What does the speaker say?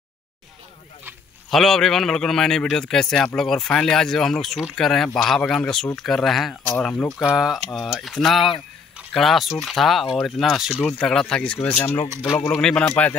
Hello everyone, welcome to my new video. तो कैसे हैं आप लोग? और फाइनली आज जो हम लोग शूट कर रहे हैं, बाहा बगान का शूट कर रहे हैं। और हम लोग का इतना कड़ा शूट था और इतना शेड्यूल तगड़ा था कि इसकी वजह से हम लोग ब्लॉग व्लॉग नहीं बना पाए थे।